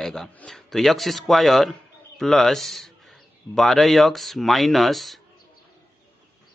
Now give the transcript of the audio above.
तो x square plus 12x minus.